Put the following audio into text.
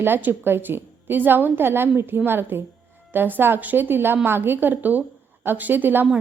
चिपकायची. ती जाऊन त्याला मिठी मारते. तसा अक्षय तिला मागे करतो. अक्षय तिला.